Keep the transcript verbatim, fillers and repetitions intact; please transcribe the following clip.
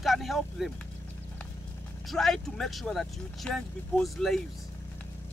Can help them. Try to make sure that you change people's lives.